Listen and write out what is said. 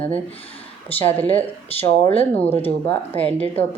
പക്ഷെ അതിൽ ഷോള് 100 രൂപ, പാൻറ്റ് ടോപ്പ്.